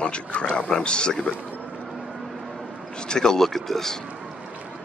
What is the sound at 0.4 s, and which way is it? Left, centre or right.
Speech, left.